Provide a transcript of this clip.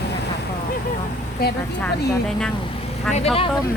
นะคะก็เนาะ ตาชาญก็ได้นั่งทานข้าวต้ม